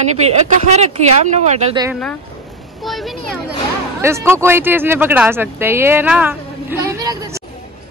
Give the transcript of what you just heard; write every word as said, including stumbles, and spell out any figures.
पानी पी कहाँ रखी है आपने बॉटल? देखना। कोई भी नहीं है उधर। इसको कोई चीज नहीं पकड़ा सकते ये ना। कहीं भी रख।